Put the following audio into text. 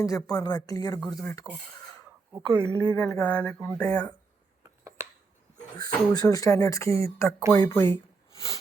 చెప్పాను రా, క్లియర్ గుర్తుపెట్టుకో. ఒక ఇల్లీగల్గా లేకుంటే సోషల్ స్టాండర్డ్స్కి తక్కువ అయిపోయి.